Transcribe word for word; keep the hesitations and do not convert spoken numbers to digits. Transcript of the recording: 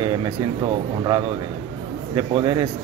Eh, me siento honrado de, de poder.